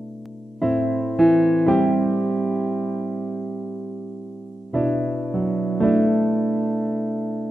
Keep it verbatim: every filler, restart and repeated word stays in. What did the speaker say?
(no speech)